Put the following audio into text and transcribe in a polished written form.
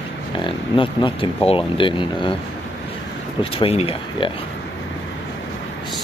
And not in Poland, in Lithuania, yeah.